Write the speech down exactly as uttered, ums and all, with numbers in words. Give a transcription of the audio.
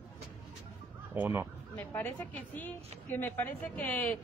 ¿O no? Me parece que sí, que me parece que.